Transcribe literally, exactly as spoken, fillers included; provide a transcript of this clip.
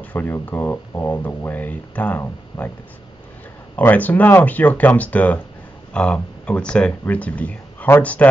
Portfolio go all the way down like this. All right, so now here comes the, uh, I would say, relatively hard step.